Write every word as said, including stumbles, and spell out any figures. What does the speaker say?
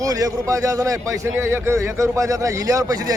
एक रुपया द्यायचा नाही, पैसे नाही, एक एक रुपया द्यायचा नाही, इल्यावर पैसे द्यायचे.